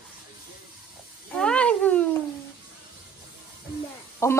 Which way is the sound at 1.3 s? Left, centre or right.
Centre.